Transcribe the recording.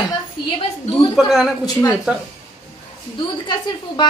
ये बस दूध पकाना कुछ नहीं होता, दूध का सिर्फ उबाल।